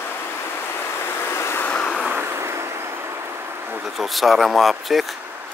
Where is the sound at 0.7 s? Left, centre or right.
Left.